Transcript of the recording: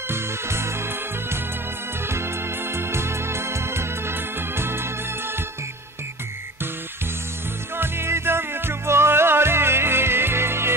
ڕزگانی دەم کباری.